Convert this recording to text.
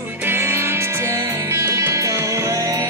Can't take away.